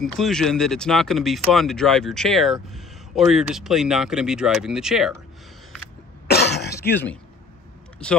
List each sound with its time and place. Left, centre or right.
0.0 s speech: centre
6.2 s cough: left
6.7 s speech: centre